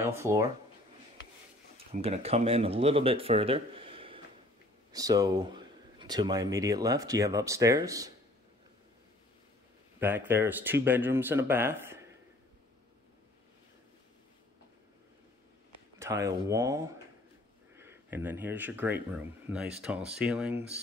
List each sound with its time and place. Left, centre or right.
0.0 s speech: centre
1.9 s speech: centre
9.9 s speech: centre
16.0 s speech: centre